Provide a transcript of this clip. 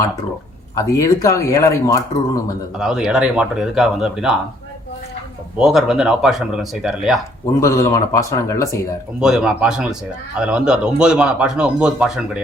மாற்றூர். அது எதுக்காக ஏழரை மாற்றூர்னு வந்தது? அதாவது ஏழரை மாற்றூர் எதுக்காக வந்தது அப்படின்னா, போகர் வந்து நவபாஷண முருகன் செய்தார் இல்லையா? 9 விதமான பாசனங்கள்ல செய்தார். 9 விதமான பாஷணங்கள் செய்தார். அதில் வந்து அந்த 9 விதமான பாஷணம் 9 பாஷணம் கிடையாது.